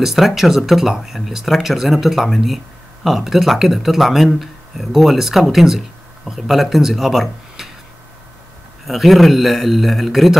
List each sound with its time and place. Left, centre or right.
0.0 s speech: centre
8.8 s speech: centre